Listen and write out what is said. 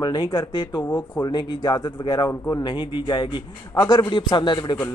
नहीं करते तो वो खोलने की इजाज़त वगैरह उनको नहीं दी जाएगी। अगर वीडियो पसंद आए तो वीडियो को।